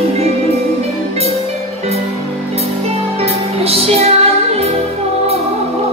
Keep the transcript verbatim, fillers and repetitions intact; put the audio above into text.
相逢。